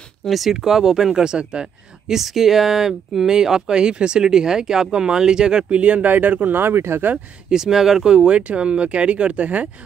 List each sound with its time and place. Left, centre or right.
0.2 s speech: centre; by 7.1 s right
7.4 s speech: centre